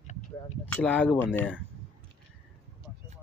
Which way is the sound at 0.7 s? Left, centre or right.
Centre.